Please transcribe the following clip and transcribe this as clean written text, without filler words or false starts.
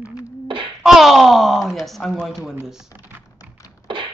Oh, yes, I'm going to win this.